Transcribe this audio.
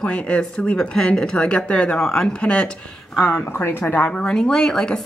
Point is to leave it pinned until I get there, then I'll unpin it. According to my dad, we're running late, like I